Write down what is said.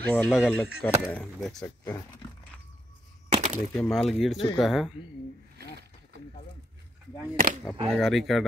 को अलग अलग कर रहे हैं, देख सकते हैं। देखिए माल गिर चुका है अपना गाड़ी का।